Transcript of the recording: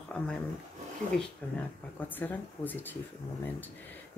An meinem Gewicht bemerkbar. Gott sei Dank positiv im Moment.